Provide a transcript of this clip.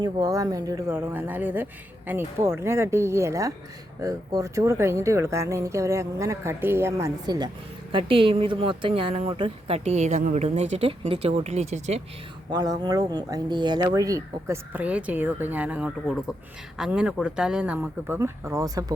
പോകാൻ വേണ്ടിയിട്ട് തുടങ്ങും. എന്നാലും ഇത് ഞാൻ ഇപ്പോൾ ഉടനെ കട്ട് ചെയ്യുകയില്ല, കുറച്ചുകൂടെ കഴിഞ്ഞിട്ടേ ഉള്ളൂ. കാരണം എനിക്കവരെ അങ്ങനെ കട്ട് ചെയ്യാൻ മനസ്സില്ല. കട്ട് ചെയ്യുമ്പോൾ ഇത് മൊത്തം ഞാനങ്ങോട്ട് കട്ട് ചെയ്തങ്ങ് വിടും. എന്ന് വെച്ചിട്ട് എന്റെ ചുവട്ടിൽ ഇച്ചിരി വളങ്ങളും അതിന്റെ ഇല വഴി ഒക്കെ സ്പ്രേ ചെയ്തൊക്കെ ഞാനങ്ങോട്ട് കൊടുക്കും. അങ്ങനെ കൊടുത്താലേ നമുക്കിപ്പം റോസപ്പൂ.